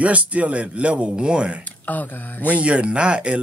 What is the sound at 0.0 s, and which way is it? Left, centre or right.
Speech, right.